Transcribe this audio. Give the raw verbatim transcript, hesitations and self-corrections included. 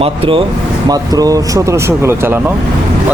মাত্র মাত্র সতেরোশো কিলো চালানো।